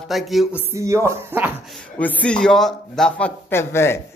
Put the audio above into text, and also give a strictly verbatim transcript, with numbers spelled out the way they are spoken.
Tá aqui o C E O, o C E O da F A C T V.